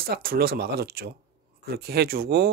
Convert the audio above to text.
싹 둘러서 막아줬죠. 그렇게 해주고.